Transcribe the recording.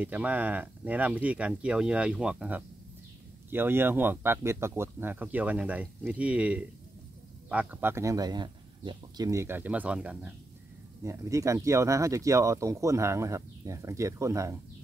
จะมาแนะนำวิธีการเกี่ยวเหยื่ออีฮวกนะครับ เกี่ยวเหยื่อฮวกปักเบ็ดปลากดนะฮะเขาเกี่ยวกันอย่างไรวิธี ปักกับปักกันอย่างไรฮะเดี๋ยวคลิปนี้ก็จะมาสอนกันนะ เนี่ยวิธีการเกี่ยวนะเขาจะเกี่ยวเอาตรงโค่นหางนะครับเนี่ยสังเกตโค่นหาง